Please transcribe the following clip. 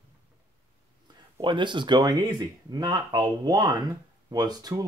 Boy, this is going easy. Not a one was too